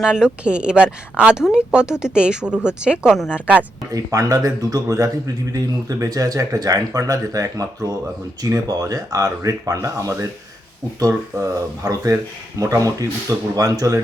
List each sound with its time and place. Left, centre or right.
0.0 s speech: centre
3.9 s speech: right
8.4 s speech: right
11.8 s speech: right
12.1 s speech: right